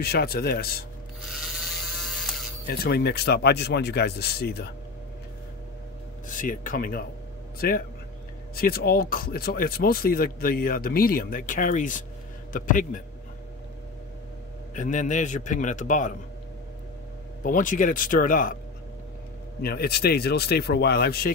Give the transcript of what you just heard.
Shots of this, and it's gonna be mixed up. I just wanted you guys to see it coming out. See it? See, it's mostly the medium that carries the pigment, and then there's your pigment at the bottom. But once you get it stirred up, you know, it stays. It'll stay for a while. I've shaken.